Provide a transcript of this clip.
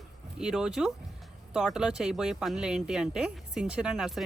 ఈరోజు తోటలో చేయబోయే పనులు ఏంటి అంటే సించన నర్సరీ.